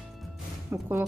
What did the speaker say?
Vou colocar.